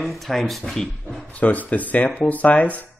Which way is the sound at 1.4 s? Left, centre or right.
Left.